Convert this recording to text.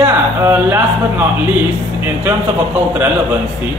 Yeah, last but not least, in terms of occult relevancy,